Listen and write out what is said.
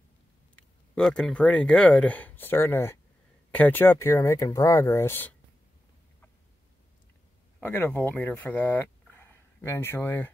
Looking pretty good. Starting to catch up here, making progress. I'll get a voltmeter for that eventually.